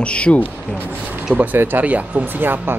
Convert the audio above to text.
Shu. Ya. Coba saya cari ya fungsinya apa.